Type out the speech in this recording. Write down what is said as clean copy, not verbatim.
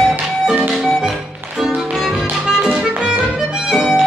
(no speech)